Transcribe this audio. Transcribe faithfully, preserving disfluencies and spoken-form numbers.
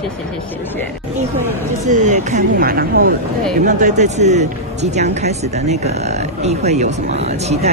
谢谢谢谢谢谢。议会就是开幕嘛，然后有没有对这次即将开始的那个议会有什么期待？